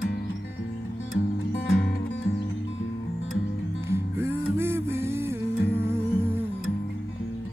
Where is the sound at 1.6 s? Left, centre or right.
Left.